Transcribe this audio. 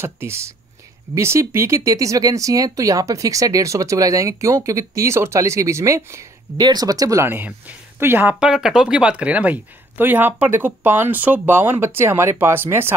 36। BCB की 33 vacancy है, तो यहाँ पे फिक्स है 150 बच्चे बुलाए जाएंगे। क्यों? क्योंकि 30 और 40 के बीच में 150 बच्चे बुलाने हैं। तो यहाँ पर अगर कट ऑफ की बात करें ना भाई, तो यहाँ पर देखो 552 बच्चे हमारे पास में।